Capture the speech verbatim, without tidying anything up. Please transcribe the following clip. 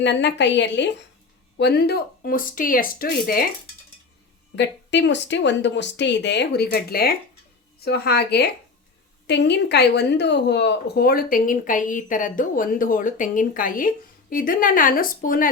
ನನ್ನ ಕೈಯಲ್ಲಿ ಒಂದು ಮುಷ್ಟಿಯಷ್ಟು ಇದೆ, ಗಟ್ಟಿ ಮುಷ್ಟಿ ಒಂದು ಮುಷ್ಟಿ ಇದೆ ಹುರಿಗಡಲೆ. ಸೊ ಹಾಗೆ ತೆಂಗಿನಕಾಯಿ ಒಂದು ಹೋಳು ತೆಂಗಿನಕಾಯಿ, ಈ ಥರದ್ದು ಒಂದು ಹೋಳು ತೆಂಗಿನಕಾಯಿ. ಇದನ್ನು ನಾನು ಸ್ಪೂನಲ್ಲಿ.